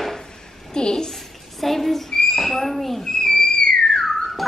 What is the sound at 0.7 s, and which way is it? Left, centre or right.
Speech, centre.